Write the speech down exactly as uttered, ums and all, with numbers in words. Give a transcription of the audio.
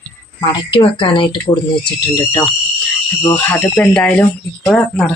മടക്കി വെക്കാനായിട്ട് കൊടുന്ന് വെച്ചിട്ടുണ്ട് കേട്ടോ. അപ്പോൾ അതിപ്പോൾ എന്തായാലും ഇപ്പോൾ നട.